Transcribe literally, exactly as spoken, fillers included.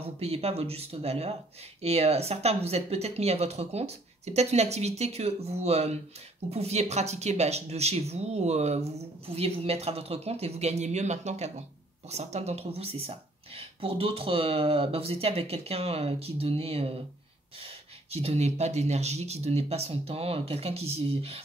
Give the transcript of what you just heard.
Vous ne payez pas votre juste valeur. Et euh, certains, vous êtes peut-être mis à votre compte. C'est peut-être une activité que vous, euh, vous pouviez pratiquer bah, de chez vous, euh, vous pouviez vous mettre à votre compte et vous gagnez mieux maintenant qu'avant. Pour certains d'entre vous, c'est ça. Pour d'autres, euh, bah, vous étiez avec quelqu'un euh, qui donnait, euh, qui donnait pas d'énergie, qui donnait pas son temps, euh, quelqu'un qui...